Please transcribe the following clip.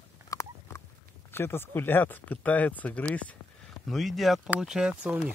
Что-то скулят, пытаются грызть. Ну, едят, получается, у них.